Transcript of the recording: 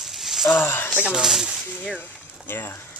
Like I'm a mirror. Yeah.